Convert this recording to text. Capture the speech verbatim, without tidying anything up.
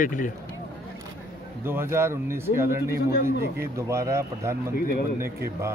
के लिए। दो हज़ार उन्नीस के आदरणीय मोदी जी के दोबारा प्रधानमंत्री बनने के बाद।